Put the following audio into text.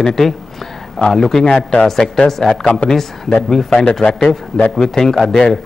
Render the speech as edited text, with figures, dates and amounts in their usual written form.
Looking at sectors, at companies that we find attractive, that we think are there.